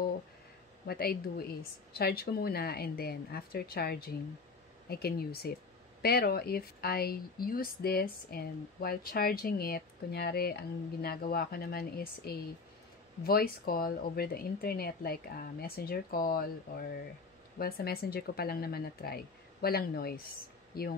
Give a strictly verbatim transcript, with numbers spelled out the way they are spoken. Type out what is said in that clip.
What I do is, charge ko muna and then after charging, I can use it. Pero if I use this and while charging it, kunyari ang ginagawa ko naman is a voice call over the internet like a messenger call or, well, sa messenger ko pa lang naman na try, walang noise. Yung